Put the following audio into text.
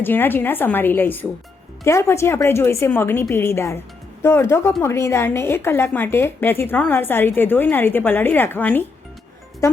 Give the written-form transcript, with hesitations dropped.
ઝીણા ઝીણા સમારી લઈશું. ત્યાર પછી આપણે જોઈશે મગની પીળી દાળ. તો અડધો કપ મગની દાળને 1 કલાક માટે 2થી 3 વાર સારી રીતે ધોઈને આ રીતે પલાળી રાખવાની.